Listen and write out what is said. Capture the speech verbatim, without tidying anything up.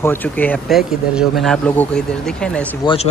हो चुके हैं पैक। इधर जो मैंने आप लोगों को इधर दिखाई ना ऐसी वॉच।